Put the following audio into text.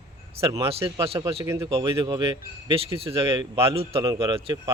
Sir, মাছের পাশাপাশি কিন্তু অবৈধভাবে বেশ কিছু জায়গায় বালু উত্তোলন করা হচ্ছে।